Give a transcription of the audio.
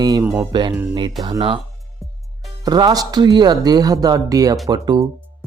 ಮೊಬೆನ್ ನಿಧನ. ರಾಷ್ಟ್ರೀಯ ದೇಹದಾರ್ಢ್ಯ ಪಟು.